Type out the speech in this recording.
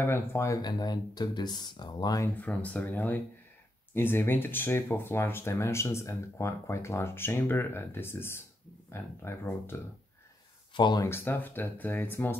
5 and 5, and I took this line from Savinelli, is a vintage shape of large dimensions and quite large chamber. This is, and I wrote the following stuff, that it's most